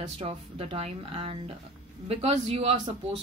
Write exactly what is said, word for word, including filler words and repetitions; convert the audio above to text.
Rest of the time, and because you are supposed